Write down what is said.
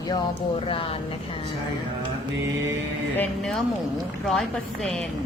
ยอโบราณนะคะ ใช่ฮะนี่ เป็นเนื้อหมู100%